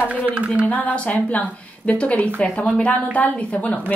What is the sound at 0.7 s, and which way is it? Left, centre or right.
Speech, left.